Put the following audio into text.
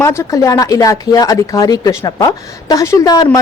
ಸಮಾಜ ಕಲ್ಯಾಣ ಇಲಾಖೆಯ ಅಧಿಕಾರಿ ಕೃಷ್ಣಪ್ಪ, ತಹಶೀಲ್ದಾರ್.